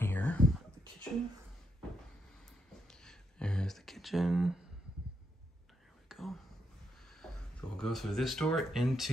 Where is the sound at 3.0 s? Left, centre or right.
Centre.